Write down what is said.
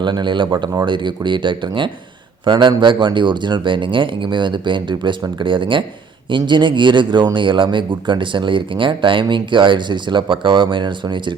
நல்ல நிலையில் பட்டனோடு இருக்கக்கூடிய டிராக்டருங்க. Front and back வண்டி ஒரிஜினல் பெயிண்ட்டுங்க. எங்கேயுமே வந்து பெயிண்ட் ரீப்ளேஸ்மெண்ட் கிடையாதுங்க. இன்ஜினு, கீரு, கிரவுண்டு எல்லாமே குட் கண்டிஷனில் இருக்குங்க. டைமிங்க்கு ஆயில் சர்வீஸ் எல்லாம் பக்காவாக மெயின்டெனன்ஸ் பண்ணி வச்சிருக்காங்க.